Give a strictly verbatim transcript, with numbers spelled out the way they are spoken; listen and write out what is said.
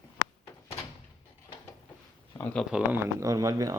Şu an kapalı ama normal bir